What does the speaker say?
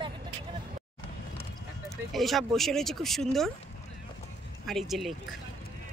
এইসব বসে রয়েছে খুব সুন্দর। আর এই যে লেক।